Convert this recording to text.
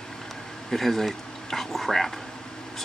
It has a, oh crap.